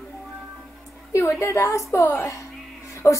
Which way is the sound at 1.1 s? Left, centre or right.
Left.